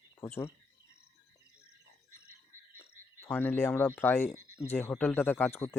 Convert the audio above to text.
প্রচুর। ফাইনালি আমরা প্রায় যে হোটেলটাতে কাজ করতে।